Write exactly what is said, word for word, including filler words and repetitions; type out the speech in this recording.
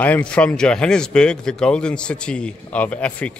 I am from Johannesburg, the golden city of Africa.